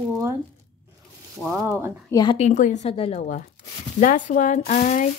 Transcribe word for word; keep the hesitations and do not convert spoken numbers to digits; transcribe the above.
One. Wow. Ihatiin ko yun sa dalawa. Last one ay